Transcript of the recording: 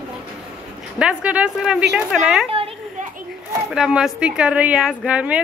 Dance करो, dance करो अंबिका, सुना है पूरा मस्ती कर रही है आज घर में।